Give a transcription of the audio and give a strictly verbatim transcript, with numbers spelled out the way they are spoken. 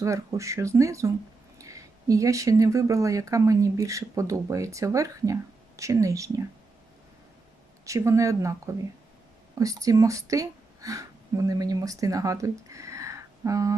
Зверху, що знизу. І я ще не вибрала, яка мені більше подобається, верхня чи нижня. Чи вони однакові? Ось ці мости, вони мені мости нагадують.